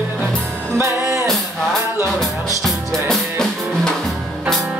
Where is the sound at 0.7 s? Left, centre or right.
Right.